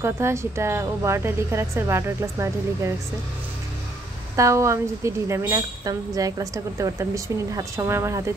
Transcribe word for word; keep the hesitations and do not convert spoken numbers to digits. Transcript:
কথা, সেটা ও বারোটায় লেখা রাখছে আর বারোটার ক্লাস নয়টায় লেখা রাখছে। তাও আমি যদি ঢিলামি না করতাম, যাই ক্লাসটা করতে পারতাম। বিশ মিনিট হাত সময় আমার হাতে।